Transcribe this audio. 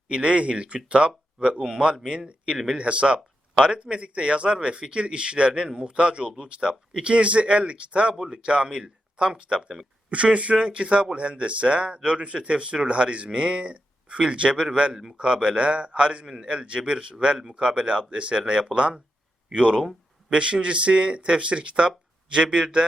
İleyhil Küttab ve Ummal min İlmil Hesap. Aritmetikte yazar ve fikir işçilerinin muhtaç olduğu kitap. İkincisi El Kitabul Kamil, tam kitap demek. Üçüncüsü Kitabul Hendese, dördüncüsü Tefsirül Harizmi, Fil Cebir vel Mukabele, Harizmi'nin El Cebir vel Mukabele adlı eserine yapılan yorum. Beşincisi Tefsir Kitap, Cebir'de.